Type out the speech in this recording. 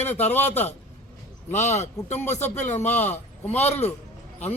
తర్వాత నా కుటుంబ సభ్యులు, మా కుమారులు.